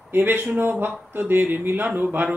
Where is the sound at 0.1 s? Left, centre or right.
Right.